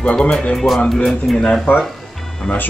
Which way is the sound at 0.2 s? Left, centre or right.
Centre.